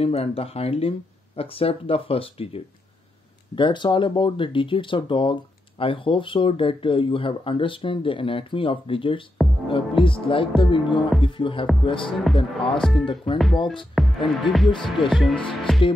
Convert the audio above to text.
And the hind limb except the first digit. That's all about the digits of dog. I hope so that you have understand the anatomy of digits. Please like the video. If you have questions, then ask in the comment box and give your suggestions. Stay